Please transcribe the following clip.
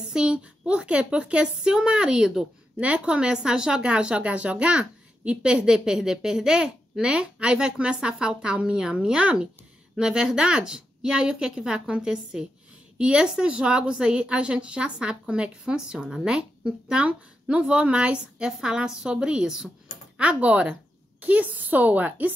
Sim, por quê? Porque se o marido, né, começa a jogar, jogar, jogar e perder, perder, perder, né? Aí vai começar a faltar o miame, miame, não é verdade? E aí o que que vai acontecer? E esses jogos aí a gente já sabe como é que funciona, né? Então, não vou mais falar sobre isso. Agora, que soa.